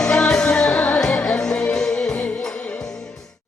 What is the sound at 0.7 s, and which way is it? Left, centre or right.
Music, left.